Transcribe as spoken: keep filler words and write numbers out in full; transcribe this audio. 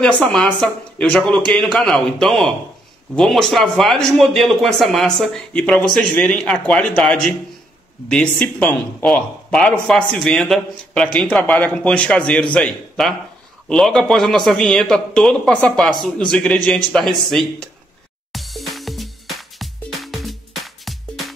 Essa massa eu já coloquei aí no canal. Então, ó, vou mostrar vários modelos com essa massa e para vocês verem a qualidade desse pão. Ó, para o Faça e Venda, para quem trabalha com pães caseiros aí, tá? Logo após a nossa vinheta, todo o passo a passo e os ingredientes da receita.